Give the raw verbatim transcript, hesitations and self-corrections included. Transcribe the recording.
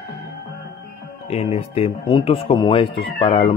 En este, en puntos como estos, para lo